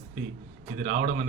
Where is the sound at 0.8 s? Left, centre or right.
Right.